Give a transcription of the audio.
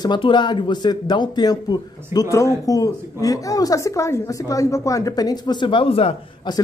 Maturar, de você dar um tempo do tronco. E a ciclagem do aquário, independente se você vai usar a